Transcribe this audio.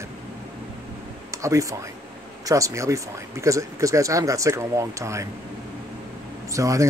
I'll be fine. Trust me, I'll be fine. Because guys, I haven't got sick in a long time. So I think